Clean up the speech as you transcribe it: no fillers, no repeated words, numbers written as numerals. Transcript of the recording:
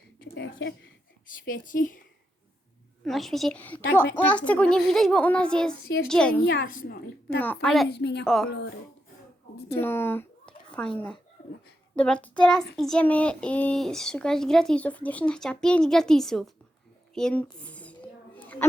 Czekajcie. Świeci. No świeci. Tylko u Tak, tak nas tego nie widać, bo u nas jest Jest jeszcze dzień. jasno i tak fajnie No, ale- zmienia o. kolory. Widzicie? No, takie fajne. Dobra, to teraz idziemy szukać gratisów. Dziewczyna chciała 5 gratisów, więc. A